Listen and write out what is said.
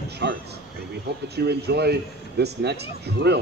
Charts. And we hope that you enjoy this next drill.